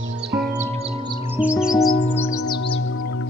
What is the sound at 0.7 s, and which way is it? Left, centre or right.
Music, centre.